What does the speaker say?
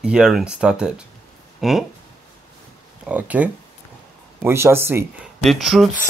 Hearing started. Okay, we shall see. The truth.